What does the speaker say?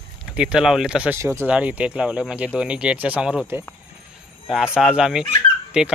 तिथं लावले, तसंच शोचं झाड इथे एक लावलं, म्हणजे दोन्ही गेटच्या समोर होते. तर असं आज आम्ही ते.